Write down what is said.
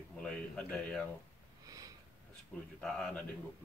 Mulai ada yang 10 jutaan, ada yang 20.